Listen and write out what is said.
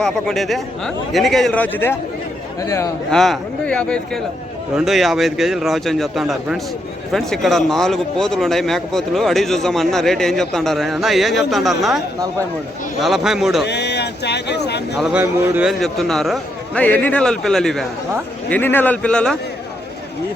అప్పకుండేది ఎన్ని కేజీలు రావచ్చు ఇది? 255 కేజీలు. 255 కేజీలు రావచ్చు అని చెప్తున్నారు ఫ్రెండ్స్. ఫ్రెండ్స్, ఇక్కడ నాలుగు పోతులు ఉన్నాయి, మేకపోతులు. అడిగి చూద్దాం అన్న రేట్ ఏం చెప్తాండారు. అన్న, ఏం చెప్తాండారు? 43. 43, 43,000 చెప్తున్నారు. నా ఎన్ని నెలల పిల్లలు ఇవే? ఎన్ని నెలల పిల్లలు?